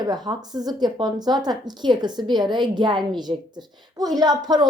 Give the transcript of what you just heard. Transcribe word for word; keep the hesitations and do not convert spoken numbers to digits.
Ve haksızlık yapan zaten iki yakası bir araya gelmeyecektir. Bu illa para.